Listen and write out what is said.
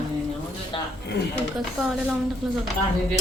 कपाळाला लावून टाकलं सगळं.